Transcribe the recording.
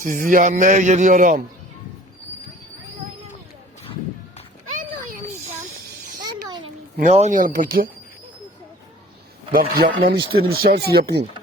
Sizi yenmeye geliyorum. Ben de oynamayacağım. Ben de oynamayacağım. Ne oynayalım peki? Bak, yapmamı istediğim şey varsa yapayım.